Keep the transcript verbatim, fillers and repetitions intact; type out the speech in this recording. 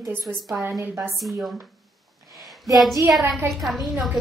Su espada en el vacío. De allí arranca el camino que